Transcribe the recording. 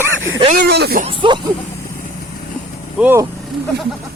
Elim yolu pasta. Oh.